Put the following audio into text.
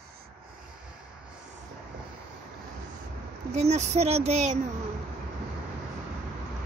Йди на середину.